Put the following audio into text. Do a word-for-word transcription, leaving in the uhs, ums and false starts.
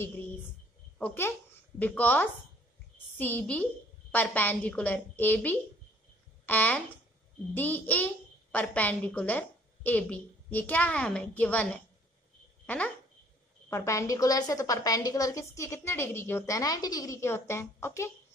Degrees. Okay, because C B perpendicular A B and D A perpendicular A B. ये क्या है, हमें given है, है ना। परपेंडिकुलर से तो परपेंडिकुलर किसके कितने डिग्री के होते हैं, नाइन्टी डिग्री के होते हैं। ओके।